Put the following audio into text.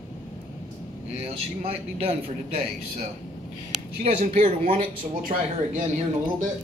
Yeah, she might be done for today, so she doesn't appear to want it, so we'll try her again here in a little bit.